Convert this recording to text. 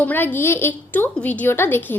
তোমরা গিয়ে একটু ভিডিওটা দেখে।